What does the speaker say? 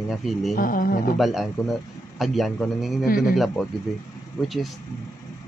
Nga feeling nga dubal-an ko na agyan ko na ning naglabot gid eh. Which is.